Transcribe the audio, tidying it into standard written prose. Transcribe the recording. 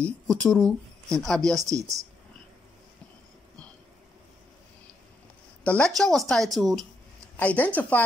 Uturu in Abia State. The lecture was titled, Identify